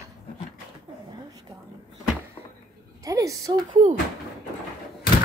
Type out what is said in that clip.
Nerf gun. That is so cool.